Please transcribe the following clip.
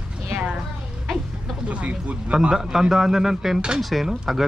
Yeah. Ay, naku, Sa seafood. Tanda na ng 10 times eh, no? Tagal.